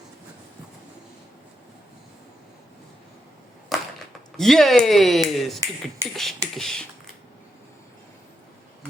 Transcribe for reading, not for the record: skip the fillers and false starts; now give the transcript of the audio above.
Yes, tick tick tick.